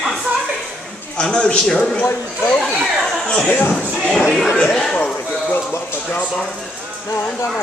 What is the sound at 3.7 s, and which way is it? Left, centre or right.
Speech, centre.